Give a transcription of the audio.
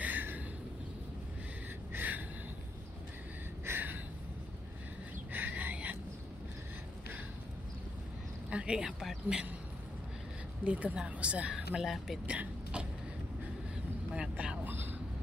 Ayan. Aking apartment. Dito na ako sa malapit mga tao.